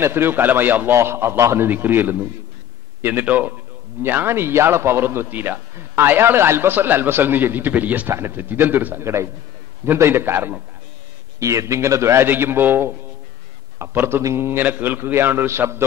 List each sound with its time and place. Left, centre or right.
0.0 s a man's voice: right
0.9 s a man's voice: right
9.0 s a man's voice: right
11.3 s a man's voice: right